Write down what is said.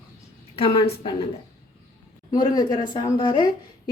Comments பண்ணுங்கள். முருங்கைக்கீரை சாம்பார்.